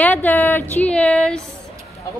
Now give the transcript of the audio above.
Together, cheers!